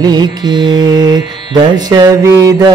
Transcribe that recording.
దశవిధ.